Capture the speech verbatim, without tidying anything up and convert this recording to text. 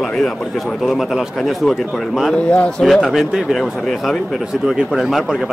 La vida, porque sobre todo en Matalascañas tuve que ir por el mar Ya solo- directamente, mira cómo se ríe Javi, pero sí tuve que ir por el mar porque.